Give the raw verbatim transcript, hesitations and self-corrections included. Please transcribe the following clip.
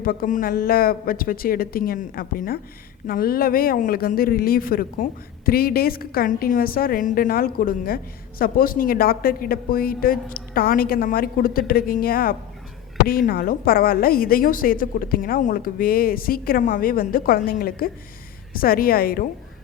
பக்கமும் நல்லா வச்சு வச்சு எடுத்தீங்க அப்படின்னா நல்லாவே அவங்களுக்கு வந்து ரிலீஃப் இருக்கும். த்ரீ டேஸ்க்கு கண்டினியூஸாக ரெண்டு நாள் கொடுங்க. சப்போஸ் நீங்கள் டாக்டர்கிட்ட போயிட்டு டானிக் அந்த மாதிரி கொடுத்துட்ருக்கீங்க அப்படின்னாலும் பரவாயில்ல, இதையும் சேர்த்து கொடுத்தீங்கன்னா உங்களுக்கு வே சீக்கிரமாகவே வந்து குழந்தைங்களுக்கு சரியாயிரும்.